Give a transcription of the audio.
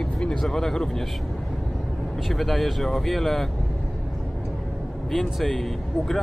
W innych zawodach również. Mi się wydaje, że o wiele więcej ugra.